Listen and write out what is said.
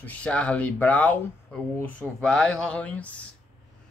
Charlie Brown, eu ouço Violence.